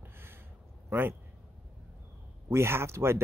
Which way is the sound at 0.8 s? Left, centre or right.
Right.